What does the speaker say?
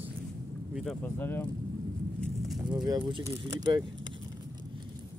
Witam, pozdrawiam. Panowie Jabłuczyk i Filipek.